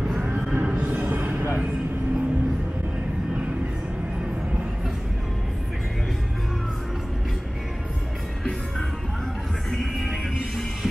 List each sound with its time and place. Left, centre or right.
0.2 s music: centre; by 1.6 s right
9.7 s music: centre